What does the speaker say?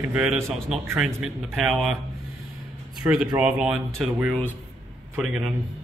Converter, so it's not transmitting the power through the driveline to the wheels, putting it in.